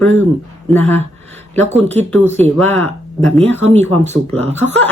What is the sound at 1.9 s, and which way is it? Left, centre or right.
Speech, centre.